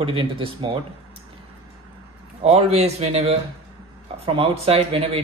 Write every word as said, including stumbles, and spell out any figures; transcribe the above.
Put it into this mode. Always whenever from outside, whenever